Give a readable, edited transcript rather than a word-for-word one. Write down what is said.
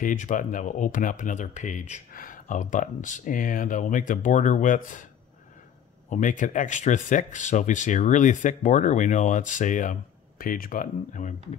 Page button that will open up another page of buttons. And we'll make the border width, we'll make it extra thick. So if we see a really thick border, we know let's say a page button, and we